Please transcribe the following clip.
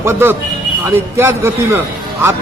पद्धत आणि त्याच गतीनं.